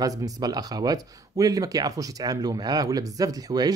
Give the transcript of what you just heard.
بالنسبة للاخوات ولا اللي ما كيعرفوش يتعاملوا معاه ولا بزاف د الحوايج.